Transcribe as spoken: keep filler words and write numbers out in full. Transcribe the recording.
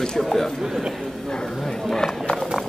Köpte jag.